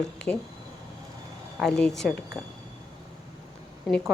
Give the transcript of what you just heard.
ഇളക്കി അലിയിച്ചെടുക്കുക. ഇനി.